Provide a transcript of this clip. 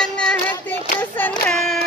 Hatiku senang.